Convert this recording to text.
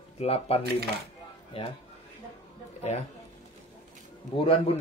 85 ya. Ya. Buruan Bunda.